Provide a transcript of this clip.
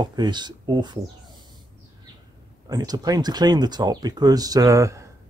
Is awful, and it's a pain to clean the top because